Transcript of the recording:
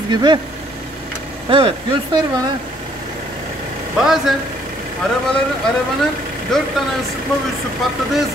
Gibi. Evet, göster bana. Bazen arabanın 4 tane ısıtma bujisi patladığı